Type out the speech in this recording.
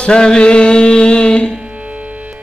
Savi.